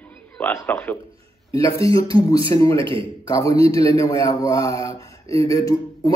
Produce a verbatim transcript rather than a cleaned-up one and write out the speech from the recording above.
Wa astaghfir. Lafta yo tubu senu le ke ka fo ni tele ne ya wa e be tu.